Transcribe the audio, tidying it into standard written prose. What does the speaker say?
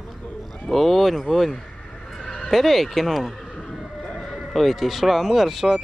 Bun, bun. Pereche, nu? Uite, și la măr și la.